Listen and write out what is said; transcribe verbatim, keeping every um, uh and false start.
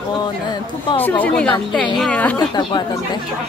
거는 푸바오가 오고 난 뒤에 생겼다고 하던데.